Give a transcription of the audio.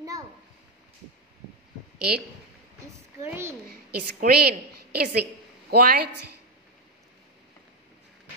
No. It It's green. Is green. Is it white?